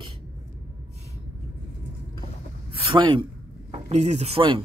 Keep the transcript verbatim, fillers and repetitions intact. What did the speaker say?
Frame. This is the frame.